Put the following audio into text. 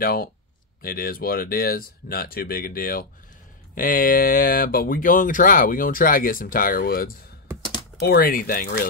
Don't, it is what it is. Not too big a deal. But we going to try. We going to try to get some Tiger Woods. Or anything, really.